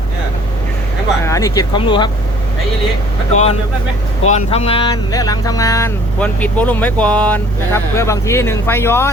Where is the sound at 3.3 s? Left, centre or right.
Left.